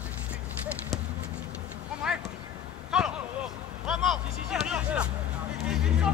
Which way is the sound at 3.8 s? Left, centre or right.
Centre.